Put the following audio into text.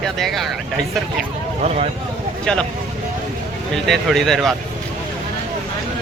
देगा, 250 रुपया। चलो, मिलते हैं थोड़ी देर बाद।